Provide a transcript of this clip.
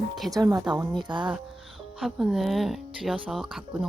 계절마다 언니가 화분을 들여서 가꾸는.